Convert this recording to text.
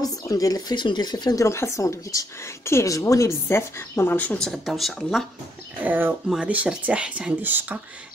وندير الفريت وندير الفلفل، نديرهم بحال الساندويتش، كيعجبوني بزاف. المهم غنمشيو نتغداو ان شاء الله. وما غاديش نرتاح حيت عندي الشقة.